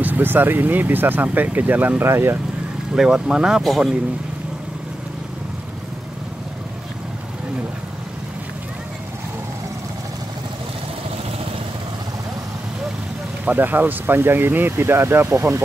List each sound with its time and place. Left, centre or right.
0.0 s speech: right
2.0 s speech: right
3.0 s speech: centre
13.5 s speech: right